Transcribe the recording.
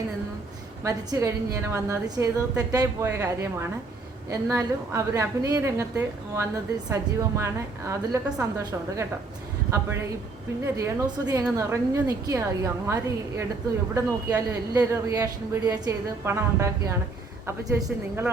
നിന്നും മരിച്ചു കഴിഞ്ഞ് ഇങ്ങനെ വന്നത് ചെയ്തത് തെറ്റായി പോയ കാര്യമാണ്. എന്നാലും അവർ അഭിനയ രംഗത്ത് വന്നതിൽ സജീവമാണ്, അതിലൊക്കെ സന്തോഷമുണ്ട് കേട്ടോ. അപ്പോഴേ പിന്നെ രേണുസുധി അങ്ങ് നിറഞ്ഞു നിൽക്കുക. ആര് എടുത്ത് എവിടെ നോക്കിയാലും എല്ലാവരും റിയാക്ഷൻ വീഡിയോ ചെയ്ത് പണം ഉണ്ടാക്കുകയാണ്. അപ്പോൾ ചോദിച്ചു, നിങ്ങൾ